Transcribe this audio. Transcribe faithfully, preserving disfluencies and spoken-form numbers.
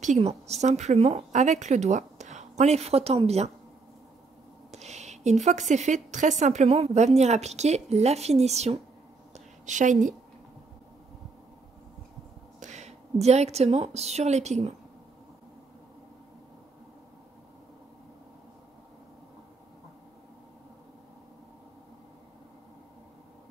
Pigments, simplement avec le doigt, en les frottant bien. Et une fois que c'est fait, très simplement, on va venir appliquer la finition Shiny directement sur les pigments.